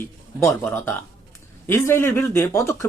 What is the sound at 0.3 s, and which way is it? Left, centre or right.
Speech, centre.